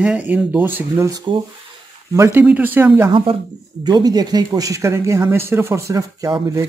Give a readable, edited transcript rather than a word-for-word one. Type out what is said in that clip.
हैं इन दो सिग्नल्स को। मल्टीमीटर से हम यहाँ पर जो भी देखने की कोशिश करेंगे हमें सिर्फ और सिर्फ क्या मिलेगा।